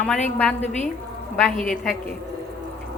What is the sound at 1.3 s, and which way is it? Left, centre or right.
Speech, centre.